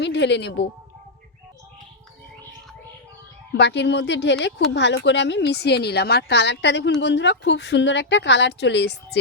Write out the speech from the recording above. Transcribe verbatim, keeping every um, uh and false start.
ঢেলে নেব। বাটির মধ্যে ঢেলে খুব ভালো করে আমি মিশিয়ে নিলাম। আর কালারটা দেখুন বন্ধুরা, খুব সুন্দর একটা কালার চলে এসছে।